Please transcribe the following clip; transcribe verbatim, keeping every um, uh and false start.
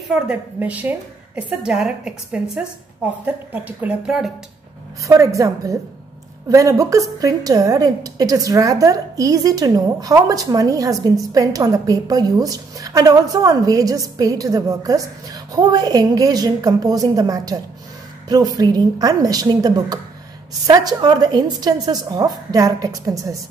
For that machine is the direct expenses of that particular product. For example, when a book is printed, it, it is rather easy to know how much money has been spent on the paper used and also on wages paid to the workers who were engaged in composing the matter, proofreading and machining the book. Such are the instances of direct expenses.